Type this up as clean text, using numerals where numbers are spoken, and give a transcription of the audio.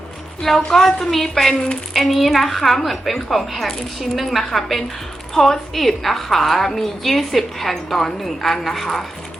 แล้วก็จะมีเป็นอันนี้นะคะเหมือนเป็นของแถมอีกชิ้นหนึ่งนะคะ เป็น Post-it นะคะมี 20 แผ่นต่อ 1 อันนะคะ